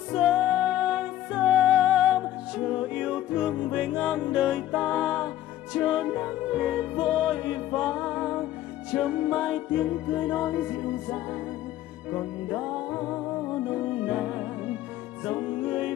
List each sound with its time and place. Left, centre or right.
0.1 s music: centre
2.5 s music: centre